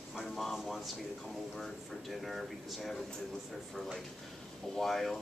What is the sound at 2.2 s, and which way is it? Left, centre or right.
Speech, centre.